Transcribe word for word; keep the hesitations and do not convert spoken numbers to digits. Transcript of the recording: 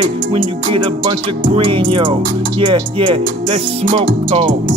When you get a bunch of green, yo. Yeah, yeah, let's smoke, oh.